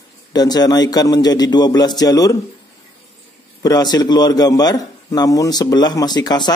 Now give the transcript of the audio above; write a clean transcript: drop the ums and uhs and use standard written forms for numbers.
Dan saya naikkan menjadi 12 jalur. Berhasil keluar gambar, namun sebelah masih kasar.